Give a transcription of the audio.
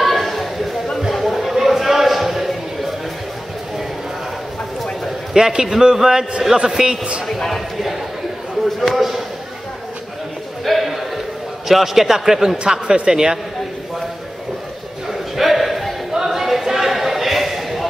Yeah, keep the movement, lots of feet. Josh, get that grip and tack first in, yeah?